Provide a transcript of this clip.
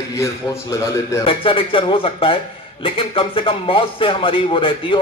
Earphones लगा लेते हैं। फ्रैक्चर वैक्चर हो सकता है, लेकिन कम से कम मौत से हमारी वो रहती है।